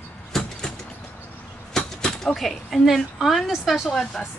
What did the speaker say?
Okay, and then on the special ed buses.